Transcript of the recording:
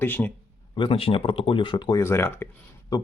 Визначення протоколів швидкої зарядки.